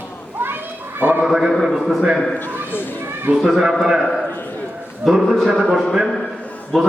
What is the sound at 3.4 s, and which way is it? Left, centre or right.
Speech, centre.